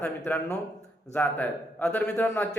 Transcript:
मित्रांनो जात आहेत. तर मित्रांनो, आजच्या